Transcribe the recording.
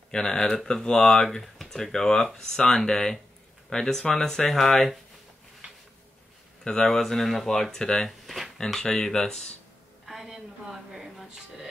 Gonna edit the vlog to go up Sunday. But I just want to say hi, because I wasn't in the vlog today, and show you this. I didn't vlog very much today.